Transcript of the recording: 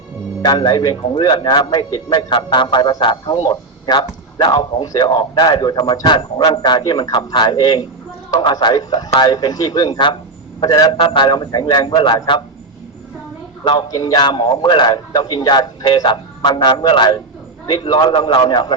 การไหลเวียนของเลือดนะครับไม่ติดไม่ขัดตามปลายประสาททั้งหมดครับ และเอาของเสียออกได้โดยธรรมชาติของร่างกายที่มันขับถ่ายเอง ต้องอาศัยไตเป็นที่พึ่งครับ เพราะฉะนั้นถ้าไตเราไม่แข็งแรงเมื่อไหร่ครับ เรากินยาหมอเมื่อไหร่ เรากินยาเภสัชมันนานเมื่อไหร่ฤทธิ์ร้อนของเราเนี่ย